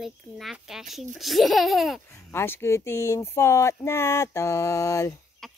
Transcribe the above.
Oasr kihtin fuht nahtuhl.